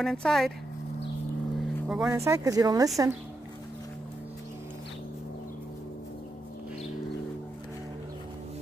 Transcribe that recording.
Inside. We're going inside because you don't listen.